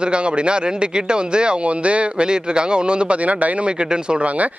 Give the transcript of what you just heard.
கொடுத்துருக்காங்க அப்படின்னா ரெண்டு கிட்டை வந்து அவங்க வந்து வெளியிட்டிருக்காங்க. ஒன்று வந்து பார்த்தீங்கன்னா டைனமிக் கிட்டுன்னு சொல்கிறாங்க.